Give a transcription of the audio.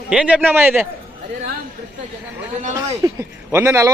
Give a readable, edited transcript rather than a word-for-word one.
ఏం చెప్పినామా ఇది? 140.